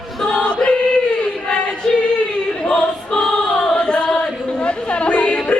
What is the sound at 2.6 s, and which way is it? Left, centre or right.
Choir, left.